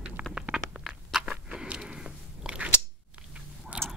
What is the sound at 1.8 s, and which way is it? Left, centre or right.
Biting, centre.